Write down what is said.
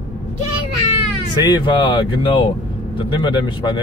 Zewa! Zewa, genau. Das nehmen wir nämlich beim